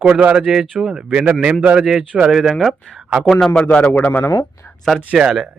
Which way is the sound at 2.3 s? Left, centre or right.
Centre.